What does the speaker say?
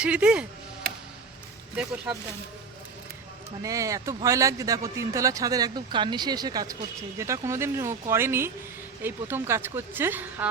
সিঁড়ি দিয়ে দেখো সাবধান, মানে এত ভয় লাগছে। দেখো তিনতলা ছাদের একদম কার্নিশে এসে কাজ করছে, যেটা কোনোদিন করেনি, এই প্রথম কাজ করছে।